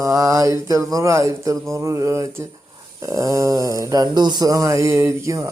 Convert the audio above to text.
1600 1600 രൂപ വെച്ച് 2 ദിവസമായി ആയിരിക്കും.